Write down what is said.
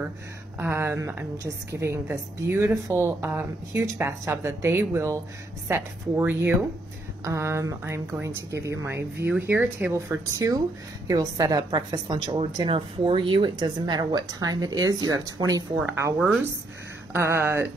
I'm just giving this beautiful, huge bathtub that they will set for you. I'm going to give you my view here, table for two. He will set up breakfast, lunch, or dinner for you. It doesn't matter what time it is. You have 24 hours.